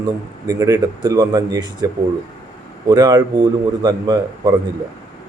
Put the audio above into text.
നിങ്ങളുടെ ഇടത്തിൽ വന്ന് അന്വേഷിച്ചപ്പോഴും ഒരാൾ പോലും ഒരു നന്മ പറഞ്ഞില്ല.